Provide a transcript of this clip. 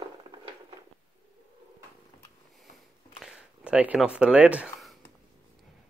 Taking off the lid.